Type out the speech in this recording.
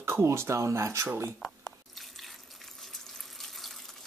Cools down naturally.